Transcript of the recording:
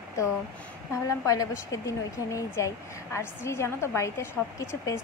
তো ভাবলাম পয়লা বৈশাখের দিন ওইখানেই যাই। আর শ্রী জানো তো বাড়িতে সব কিছু পেস্ট।